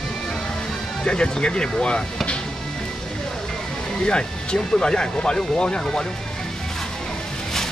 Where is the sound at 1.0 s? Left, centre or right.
Left.